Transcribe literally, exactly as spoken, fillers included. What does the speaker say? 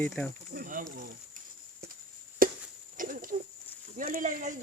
Dito.